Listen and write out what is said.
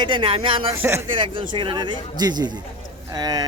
এটা না, আমি আনারস সমিতির একজন সেক্রেটারি। জি জি জি।